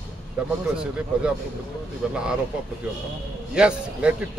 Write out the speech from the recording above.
ಡೆಮೋಕ್ರಸಿಯಲ್ಲಿ, ಪ್ರಜಾಪ್ರಭುತ್ವದಲ್ಲಿ ಇವೆಲ್ಲ ಆರೋಪ ಪ್ರತ್ಯಾರೋಪ. Yes, let it.